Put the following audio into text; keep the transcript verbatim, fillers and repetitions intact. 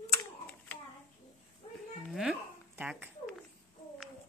Hmm, tak.